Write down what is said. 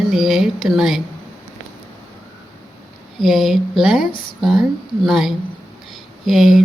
8 9 8 plus 1 9 8.